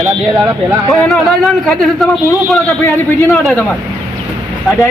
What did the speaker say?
પેલા 2 દાડા પહેલા. તો એનો અડાય ના ને, કાયદેસર તમારે બોલવું પડે કે ભાઈ, આની પેટી ના અડાય તમારે.